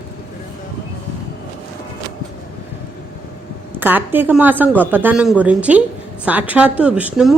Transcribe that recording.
కార్తీక మాసం గొప్పదనం గురించి సాక్షాత్తు విష్ణుమూర్తి.